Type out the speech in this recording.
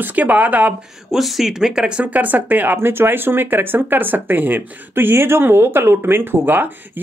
उसके बाद आप उस सीट में करेक्शन कर सकते हैं, अपने चॉइसों में करेक्शन कर सकते हैं। तो ये जो मॉक अलॉटमेंट होगा।